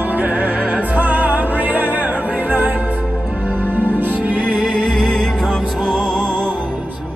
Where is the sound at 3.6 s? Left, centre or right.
Right.